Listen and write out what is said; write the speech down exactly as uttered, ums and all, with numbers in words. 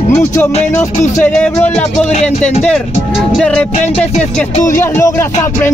Mucho menos tu cerebro la podría entender. De repente, si es que estudias, logras aprender.